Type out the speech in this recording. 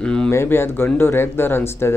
May be ಅದು ಗಂಡು ರೇಗ್ದಾರ್ ಅನ್ಸ್ತದೆ.